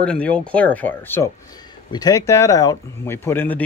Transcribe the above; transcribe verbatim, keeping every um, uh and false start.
In the old clarifier. So we take that out and we put in the